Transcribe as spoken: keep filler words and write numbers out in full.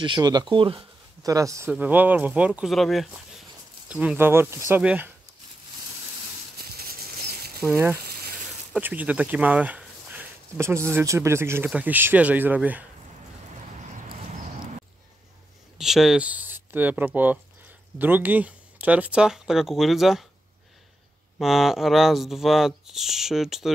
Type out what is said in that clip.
Krzesiwo dla kur. Teraz we, wor- we worku zrobię. Tu mam dwa worki w sobie. No nie. Oczywiście te takie małe. Zobaczymy, czy, czy będzie takie kieszonki takiej świeżej zrobię. Dzisiaj jest a propos drugiego czerwca. Taka kukurydza. Ma raz, dwa, trzy, cztery.